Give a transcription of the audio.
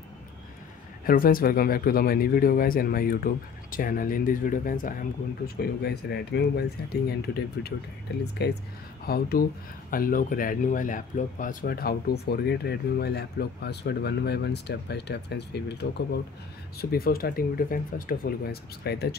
Hello friends, welcome back to the my new video guys and my YouTube channel. In this video friends, I am going to show you guys Redmi mobile setting, and today video title is guys how to unlock Redmi mobile app lock password, how to forget Redmi mobile app lock password, one by one, step by step friends we will talk about. So before starting video friends, first of all go and subscribe the